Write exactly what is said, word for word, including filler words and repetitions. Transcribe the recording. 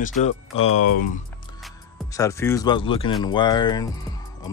Finished up. Um, that's how the fuse box looking in the wiring.